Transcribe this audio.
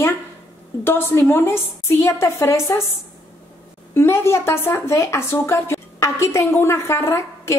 2 limones, 7 fresas, media taza de azúcar. Aquí tengo una jarra que